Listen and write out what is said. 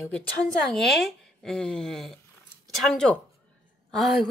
여기 천상의 창조. 아이고.